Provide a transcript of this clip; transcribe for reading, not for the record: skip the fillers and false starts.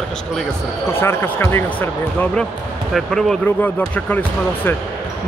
Košarkaška liga Srbije. Košarkaška liga Srbije, dobro. To je prvo, drugo, dočekali smo da se